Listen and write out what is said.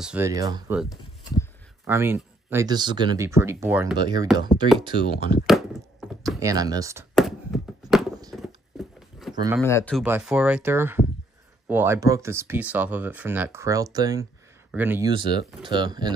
This video, but I mean, like, this is gonna be pretty boring, but here we go. 3, 2, 1. And I missed. Remember that 2x4 right there? Well, I broke this piece off of it from that Krell thing. We're gonna use it to end.